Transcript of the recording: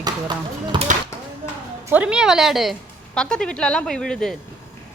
வரான். பொறுமையாக விளையாடு, பக்கத்து வீட்டிலலாம் போய் விழுது.